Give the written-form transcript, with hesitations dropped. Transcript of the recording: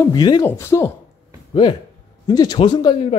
미래가 없어. 왜? 이제 저승 갈 일.